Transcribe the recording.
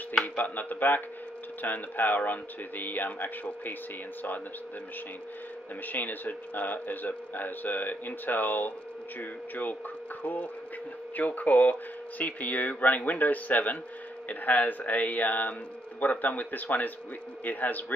The button at the back to turn the power on to the actual PC inside the machine. The machine is a Intel dual core CPU running Windows 7. It has a what I've done with this one is it has